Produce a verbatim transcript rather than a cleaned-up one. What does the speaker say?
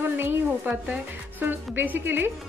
नहीं हो पाता है। So basically.